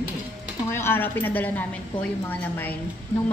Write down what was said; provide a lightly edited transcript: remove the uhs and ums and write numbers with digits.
So ngayong araw, pinadala namin po yung mga na-mine nung